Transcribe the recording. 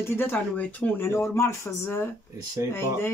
ده تا نویتونه، نرمال فزه.